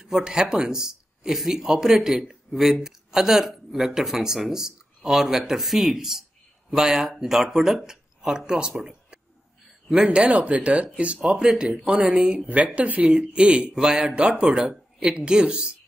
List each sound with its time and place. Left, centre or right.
0.0 s speech: centre
8.7 s a sound: centre
10.1 s speech: right
11.2 s speech: centre
12.4 s speech: right